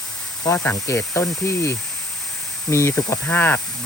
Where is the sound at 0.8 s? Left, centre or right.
Left.